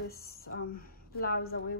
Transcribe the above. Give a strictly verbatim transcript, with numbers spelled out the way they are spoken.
This um, blouse that we